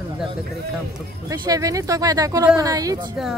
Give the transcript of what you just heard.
Dacă cred că am făcut. Păi și ai venit tocmai de acolo până aici? Da.